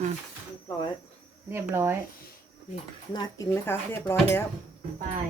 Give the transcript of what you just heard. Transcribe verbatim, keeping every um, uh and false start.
เรียบร้อย เรียบร้อย นี่น่ากินไหมคะ เรียบร้อยแล้ว ไป